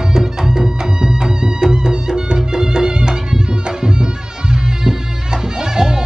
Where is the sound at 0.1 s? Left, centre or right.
Centre.